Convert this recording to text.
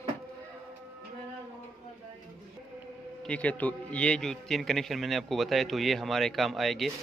ठीक है, तो ये जो तीन कनेक्शन मैंने आपको बताया तो ये हमारे काम आएंगे।